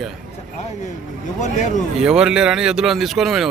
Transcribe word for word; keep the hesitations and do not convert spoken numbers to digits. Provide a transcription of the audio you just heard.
ఎవరు లేరు. ఎవరు లేరని ఎద్దులను తీసుకొని పోయినావు.